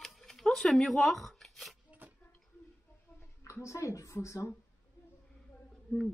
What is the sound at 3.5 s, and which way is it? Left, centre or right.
A woman's voice, left.